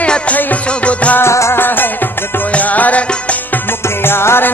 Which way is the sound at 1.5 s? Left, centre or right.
Left.